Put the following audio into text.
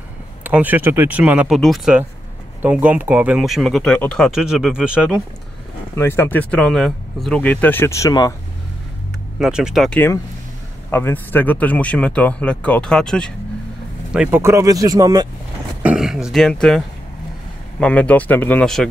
On się jeszcze tutaj trzyma na poduszce tą gąbką, a więc musimy go tutaj odhaczyć, żeby wyszedł. No i z tamtej strony, z drugiej też się trzyma na czymś takim, a więc z tego też musimy to lekko odhaczyć. No i pokrowiec już mamy zdjęty. Mamy dostęp do naszego